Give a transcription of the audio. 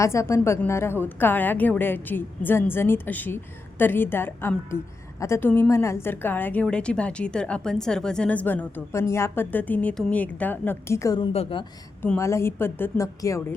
आज आपण बघणार आहोत काळ्या घेवड्याची झणझणीत अशी तर्रीदार आमटी. आता तुम्ही म्हणाल तर काळ्या घेवड्याची भाजी तर आपण सर्वजणच बनवतो, पण या पद्धतीने तुम्ही एकदा नक्की करून बघा, तुम्हाला ही पद्धत नक्की आवडेल.